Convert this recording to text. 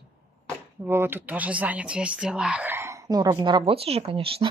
Вова тут тоже занят весь в делах. Ну, на работе же, конечно.